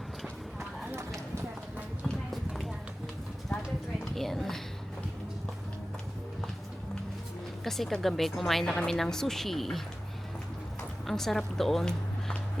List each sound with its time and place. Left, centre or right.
2.3 s clip-clop: centre
4.1 s a sound: centre
7.6 s speech: centre
11.0 s speech: centre